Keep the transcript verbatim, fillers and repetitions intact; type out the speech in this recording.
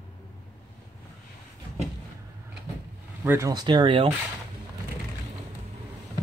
Original stereo.